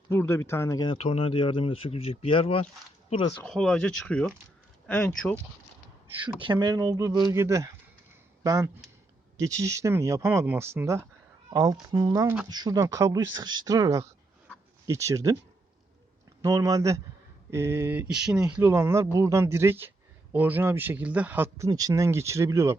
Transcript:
Burada bir tane gene tornavida yardımıyla sökülecek bir yer var. Burası kolayca çıkıyor. En çok şu kemerin olduğu bölgede ben geçiş işlemini yapamadım aslında. Altından şuradan kabloyu sıkıştırarak geçirdim. Normalde işin ehli olanlar buradan direkt orijinal bir şekilde hattın içinden geçirebiliyorlar.